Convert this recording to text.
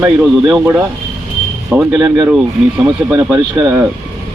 ఈరోజు ఉదయం కూడా పవన్ కళ్యాణ్ గారు మీ సమస్య పైన పరిష్కార.